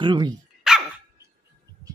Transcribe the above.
Ruby.